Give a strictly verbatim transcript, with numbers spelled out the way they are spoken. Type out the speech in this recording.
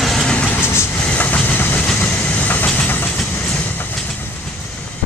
(no speech)